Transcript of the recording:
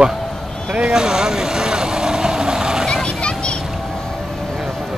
Tráigalo, Gaby, tráigalo.